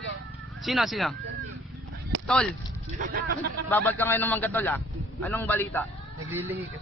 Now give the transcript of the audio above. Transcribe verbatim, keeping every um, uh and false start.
Sino, sino? Tol. Babad ka ngayon ng mangga, tol, ah. Anong balita? Naglilihi.